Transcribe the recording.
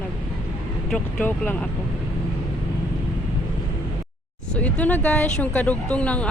Nag-joke-joke lang ako. So ito na guys, yung kadugtong ng